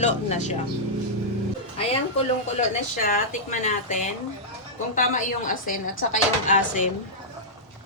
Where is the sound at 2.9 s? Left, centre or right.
Left.